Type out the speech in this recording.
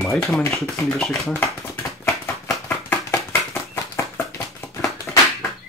Mai für meine Schützen, lieber Schicksal.